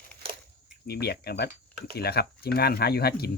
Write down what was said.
มีเบียกกันบัดสิแหละครับทีมงานหาอยู่หากิน